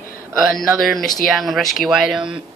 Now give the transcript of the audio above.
Another Misty Island rescue item.